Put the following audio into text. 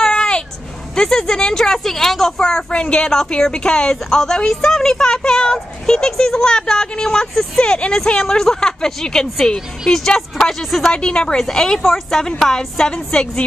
All right, this is an interesting angle for our friend Gandolf here because although he's 75 pounds, he thinks he's a lap dog and he wants to sit in his handler's lap, as you can see. He's just precious. His ID number is A47576.